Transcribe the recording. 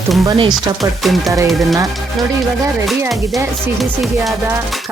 ತುಂಬಾ ಇಷ್ಟಪಟ್ಟು ತಿಂತಾರೆ ಇದನ್ನು. ನೋಡಿ, ಇವಾಗ ರೆಡಿ ಆಗಿದೆ ಸಿಹಿ ಸಿಹಿಯಾದ.